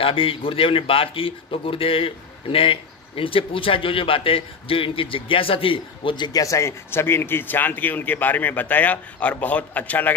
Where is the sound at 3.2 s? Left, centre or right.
Left.